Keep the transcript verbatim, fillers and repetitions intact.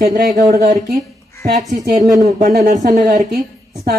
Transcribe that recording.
చంద్రయ్య గౌడ్ గారికి, ఫ్యాక్సీ చైర్మన్ బండ నరసన్న గారికి.